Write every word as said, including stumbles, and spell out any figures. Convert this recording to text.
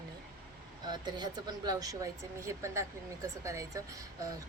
अ, तर ह्याचं पण ब्लाऊज शिवायचं, मी हे पण दाखवेन मी कसं करायचं. अ,